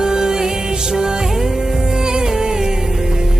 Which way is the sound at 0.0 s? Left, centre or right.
Right.